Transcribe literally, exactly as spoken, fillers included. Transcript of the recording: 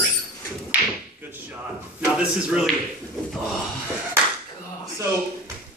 Good shot. Now this is really... Oh, so.